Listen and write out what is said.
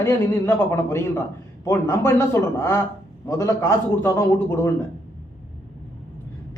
தனியாக நின்று என்னப்பா பண்ண போறீங்கன்றான். இப்போ நம்ம என்ன சொல்றோம்னா, முதல்ல காசு கொடுத்தாதான் ஓட்டு போடுவேன்னு.